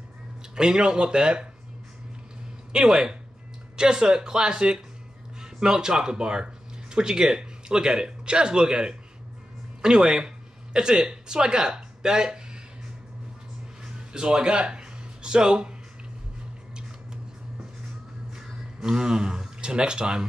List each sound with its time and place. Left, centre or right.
0.6 s speech: right
2.7 s speech: centre
14.1 s speech: right
18.9 s speech: centre